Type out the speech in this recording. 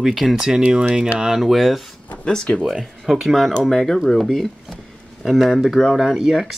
We'll be continuing on with this giveaway, Pokemon Omega Ruby, and then the Groudon EX